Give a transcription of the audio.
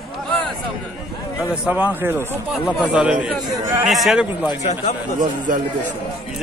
Qardaş, sabahın xeyir olsun. Allah pazarı versin. Neçədir quzuların qiyməti? Bunlar 155 lira.